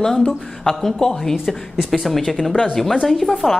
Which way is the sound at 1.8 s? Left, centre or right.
Centre.